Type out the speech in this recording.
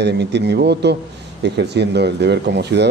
De emitir mi voto, ejerciendo el deber como ciudadano.